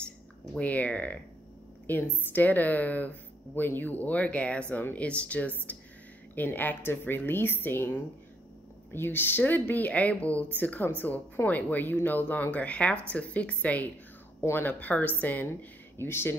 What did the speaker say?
Where instead of when you orgasm, it's just an act of releasing, you should be able to come to a point where you no longer have to fixate on a person. You should